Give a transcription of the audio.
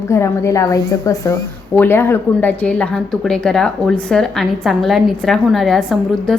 घरामध्ये लावायचं कसं? ओल्या हळकुंडाचे लहान तुकडे करा. ओलसर आणि चांगला निचरा होणाऱ्या समृद्ध.